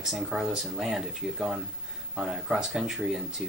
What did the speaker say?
San Carlos and land, if you had gone on a cross country into